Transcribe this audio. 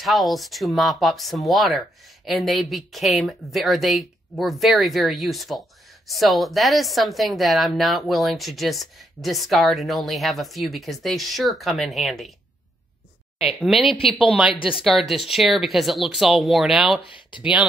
Towels to mop up some water, and they were very, very useful. So that is something that I'm not willing to just discard and only have a few, because they sure come in handy. Okay, many people might discard this chair because it looks all worn out. To be honest,